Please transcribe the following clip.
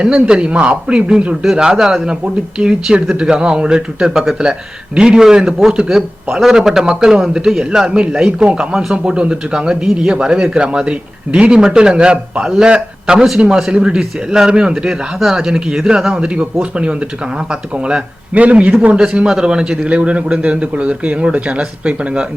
என்னன்னு தெரியுமா அப்படி இப்படின்னு சொல்லிட்டு ராதாராஜனை போட்டு கிழிச்சு எடுத்துட்டு இருக்காங்க அவங்களோட ட்விட்டர் பக்கத்துல. டிடியோ இந்த போஸ்ட்டுக்கு பலதரப்பட்ட மக்கள் வந்துட்டு எல்லாருமே லைக்கும் கமெண்ட்ஸும் போட்டு வந்துட்டு இருக்காங்க டிடியை வரவேற்கிற மாதிரி. டிடி மட்டும் இல்லைங்க, பல தமிழ் சினிமா செலிபிரிட்டிஸ் எல்லாருமே வந்துட்டு ராதாராஜனுக்கு எதிராக தான் வந்துட்டு இப்போ போஸ்ட் பண்ணி வந்துட்டு இருக்காங்கன்னா பார்த்துக்கோங்களேன். மேலும் இது போன்ற சினிமா தொடர்பான செய்திகளை உடனுக்குடன் தெரிந்து கொள்வதற்கு எங்களோட சேனலை சப்ஸ்கிரைப் பண்ணுங்க.